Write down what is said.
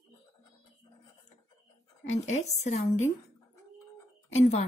and its surrounding environment.